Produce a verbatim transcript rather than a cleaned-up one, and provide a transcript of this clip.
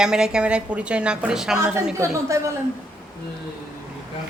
ক্যামেরায় ক্যামেরায় পরিচয় না করে সামনাসামনি করি। তাই বলেন।